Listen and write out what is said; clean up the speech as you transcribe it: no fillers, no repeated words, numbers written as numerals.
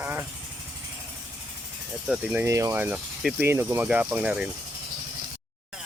Ito, tingnan niyo yung ano, pipino, gumagapang na rin.